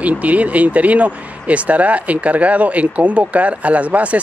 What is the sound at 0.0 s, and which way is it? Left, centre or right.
Speech, right.